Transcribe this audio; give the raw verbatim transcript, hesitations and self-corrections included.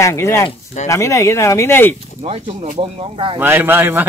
Kỹ năng làm miếng đi, kỹ năng làm miếng đi. Nói chung là bông nó cũng đai. Mời mời mời.